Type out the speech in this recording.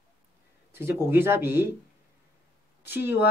자, 이제 고기잡이 G와